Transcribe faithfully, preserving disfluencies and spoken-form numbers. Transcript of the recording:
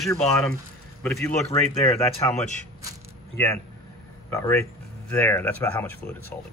Your bottom, but if you look right there, that's how much, again, about right there, that's about how much fluid it's holding.